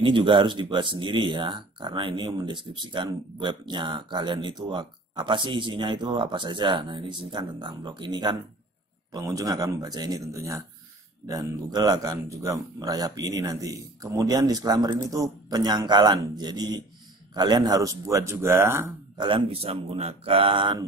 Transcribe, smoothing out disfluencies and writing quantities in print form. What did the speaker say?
Ini juga harus dibuat sendiri ya, karena ini mendeskripsikan webnya kalian itu apa sih isinya, itu apa saja. Nah, ini sini kan tentang blog ini kan pengunjung akan membaca ini tentunya, dan Google akan juga merayapi ini nanti. Kemudian disclaimer ini tuh penyangkalan, jadi kalian harus buat juga. Kalian bisa menggunakan